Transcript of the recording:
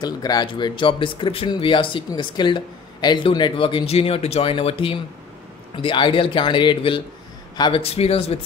Graduate. Job description: we are seeking a skilled L2 network engineer to join our team. The ideal candidate will have experience with